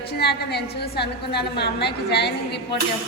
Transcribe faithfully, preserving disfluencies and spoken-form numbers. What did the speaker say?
వచ్చినాక నేను చూసి అనుకున్నాను, మా అమ్మాయికి జాయినింగ్ రిపోర్ట్.